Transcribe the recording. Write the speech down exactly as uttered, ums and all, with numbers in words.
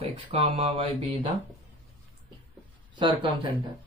X comma y be the circumcenter.